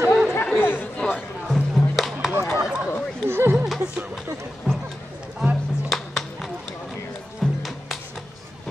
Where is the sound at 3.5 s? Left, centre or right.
Centre.